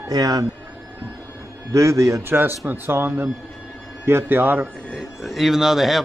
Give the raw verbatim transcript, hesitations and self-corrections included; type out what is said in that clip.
and do the adjustments on them, get the auto, even though they have